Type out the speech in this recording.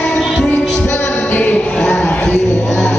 Preach one day I feel.